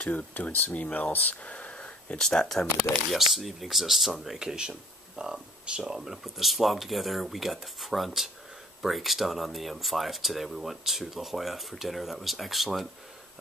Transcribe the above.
Doing some emails. It's that time of the day. Yes, it even exists on vacation. So I'm going to put this vlog together. We got the front brakes done on the M5 today. We went to La Jolla for dinner. That was excellent.